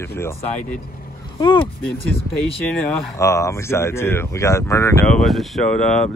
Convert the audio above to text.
Excited. Woo. The anticipation. Oh, I'm excited too. We got Murder Nova just showed up.